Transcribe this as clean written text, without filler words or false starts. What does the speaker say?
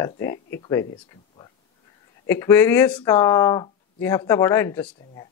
आते हैं एक्वेरियस के ऊपर। एक्वेरियस का ये हफ्ता बड़ा इंटरेस्टिंग है।